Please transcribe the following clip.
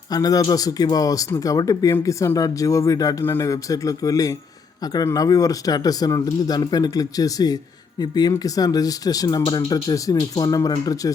అన్నదాత సుఖీభవ వస్తుంది. కాబట్టి pmkisan.gov.in అనే వెబ్సైట్లోకి వెళ్ళి అక్కడ now your status అని ఉంటుంది. దానిపైన క్లిక్ చేసి మీ PM Kisan registration number enter చేసి మీ phone number enter చేసి.